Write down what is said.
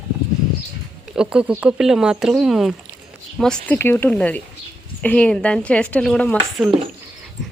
ఒక్క కుక్క పిల్ల మాత్రం మస్తు క్యూట్ ఉన్నది. దాని చేష్టలు కూడా మస్తు ఉన్నాయి.